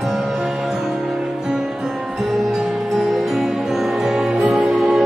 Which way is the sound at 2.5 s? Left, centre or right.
Centre.